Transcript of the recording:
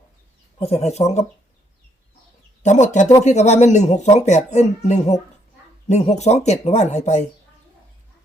พอเสร็จให้สองกับ จำหมดแต่ว่าพี่กับว่ามัน1628เอ้ย16 1627หรือว่าให้ไป